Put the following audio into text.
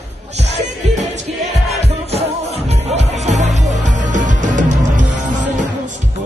Senki nincs, ki elkapson.